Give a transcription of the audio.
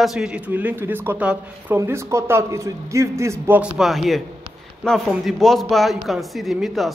Switch, it will link to this cutout. From this cutout, it will give this busbar here. Now from the busbar, you can see the meter.